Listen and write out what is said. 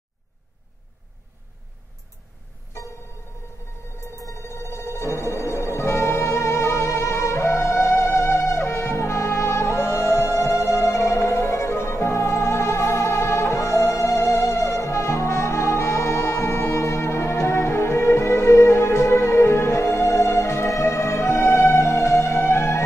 (no speech)